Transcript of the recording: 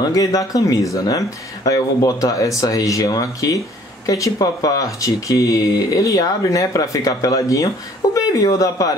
Manga e da camisa, né? Aí eu vou botar essa região aqui, que é tipo a parte que ele abre, né, pra ficar peladinho. O Baby Yoda aparece.